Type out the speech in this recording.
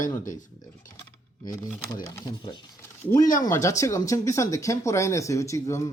되어 있습니다. 이렇게 Made in Korea 캠프라인. 울 양말 자체가 엄청 비싼데 캠프라인에서요 지금.